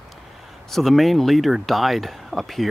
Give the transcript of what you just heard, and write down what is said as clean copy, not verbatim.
So the main leader died up here.